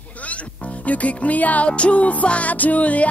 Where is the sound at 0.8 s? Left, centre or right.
Left.